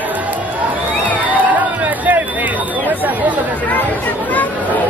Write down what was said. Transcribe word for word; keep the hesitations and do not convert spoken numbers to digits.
Como esa foto que se